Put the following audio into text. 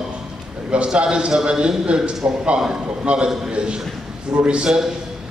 Your studies have an inbuilt component of knowledge creation through research.